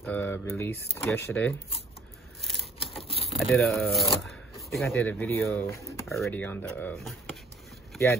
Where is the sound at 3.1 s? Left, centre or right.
Left.